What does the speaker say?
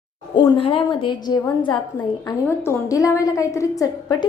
उन्हाळ्यामध्ये जेवण जात नाही आणि मग तोंडी लावायला काहीतरी चटपटीत.